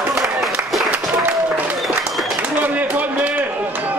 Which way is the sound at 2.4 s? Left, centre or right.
Right.